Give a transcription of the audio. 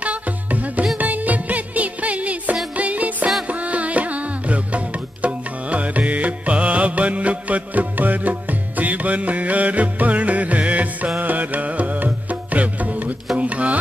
का भगवन प्रतिपल सबल सहारा। प्रभु तुम्हारे पावन पथ पर जीवन अर्पण है सारा। प्रभु तुम्हारे।